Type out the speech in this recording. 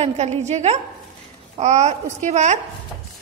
कर लीजिएगा। और उसके बाद।